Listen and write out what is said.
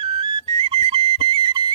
(no speech)